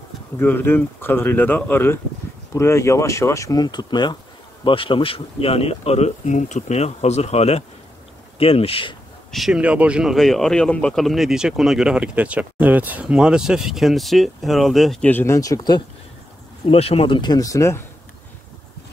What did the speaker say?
Gördüğüm kadarıyla da arı buraya yavaş yavaş mum tutmaya başlamış. Yani arı mum tutmaya hazır hale gelmiş. Şimdi Aborjin Aga'yı arayalım, bakalım ne diyecek, ona göre hareket edeceğim. Evet, maalesef kendisi herhalde geceden çıktı. Ulaşamadım kendisine.